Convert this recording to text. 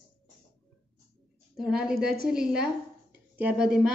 ધાણા લીધા છે લીલા. ત્યારબાદ એમાં